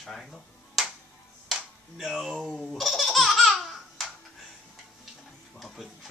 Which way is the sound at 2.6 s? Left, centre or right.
Centre.